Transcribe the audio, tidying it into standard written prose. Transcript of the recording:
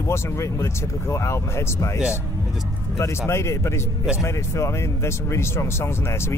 It wasn't written with a typical album headspace. Yeah, but it's made it. But it's made it feel. I mean, there's some really strong songs in there. So.